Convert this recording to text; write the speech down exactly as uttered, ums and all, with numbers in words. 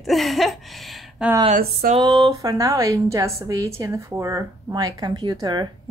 Uh, so for now I'm just waiting for my computer.